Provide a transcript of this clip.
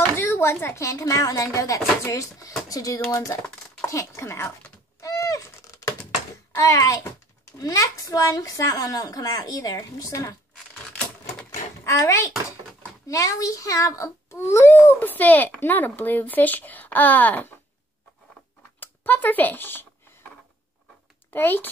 I'll do the ones that can come out and then go get scissors to do the ones that can't come out. Alright, next one, because that one won't come out either. I'm just gonna... Alright, now we have a blue fish. Not a blue fish, puffer fish. Very